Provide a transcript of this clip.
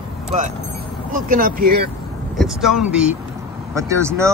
But looking up here, it's stone beat, but there's no